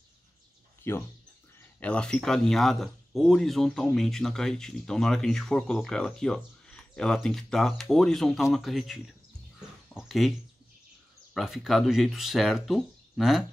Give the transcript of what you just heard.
Aqui, ó. Ela fica alinhada horizontalmente na carretilha. Então, na hora que a gente for colocar ela aqui, ó, ela tem que estar horizontal na carretilha, ok? Para ficar do jeito certo, né?